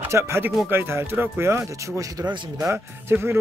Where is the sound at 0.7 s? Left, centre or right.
Right.